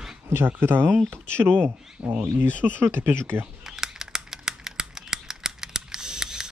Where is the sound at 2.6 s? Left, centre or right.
Right.